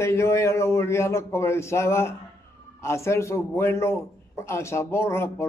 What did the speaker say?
Yo era boliviano comenzaba a hacer su vuelo a Zamora.